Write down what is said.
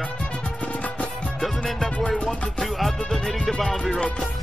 Doesn't end up where he wanted to other than hitting the boundary rope.